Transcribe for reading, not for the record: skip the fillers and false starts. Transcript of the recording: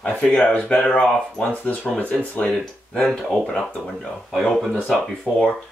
I figured I was better off once this room is insulated than to open up the window. If I opened this up before,